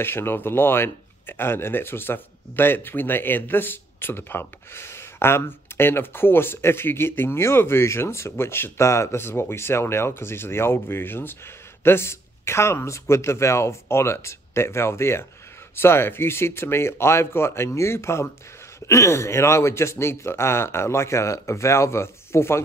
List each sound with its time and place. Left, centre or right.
0.0 s a man's voice: left